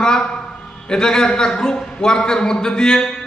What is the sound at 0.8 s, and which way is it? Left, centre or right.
A man's voice, centre.